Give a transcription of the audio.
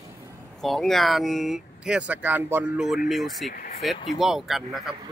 ของงานเทศกาลบอลลูน Music Festival กันนะครับคุณ